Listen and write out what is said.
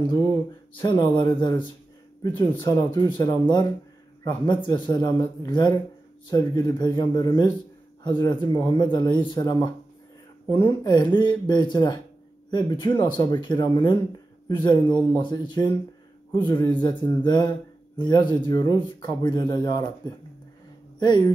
Hamdu senalar ederiz. Bütün salatu selamlar, rahmet ve selametlikler sevgili Peygamberimiz Hazreti Muhammed Aleyhisselam'a, onun ehli beytine ve bütün ashab-ı kiramının üzerinde olması için huzur izzetinde niyaz ediyoruz. Kabul eyle ya Rabbi. Ey